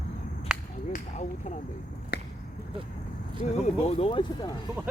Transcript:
아, 그래, 나 오타 난다니까. 너무 많이 쳤잖아.